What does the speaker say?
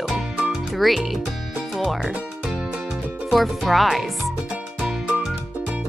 3, 4. 4 fries.